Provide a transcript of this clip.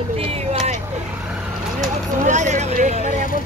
Break মারে এমন।